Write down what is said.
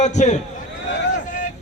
છે.